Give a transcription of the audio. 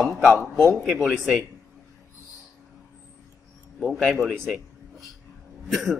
Tổng cộng 4 cái policy, 4 cái policy.